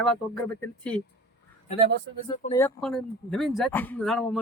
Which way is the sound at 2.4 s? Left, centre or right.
Centre.